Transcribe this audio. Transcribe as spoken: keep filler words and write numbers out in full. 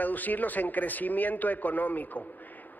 Traducirlos en crecimiento económico.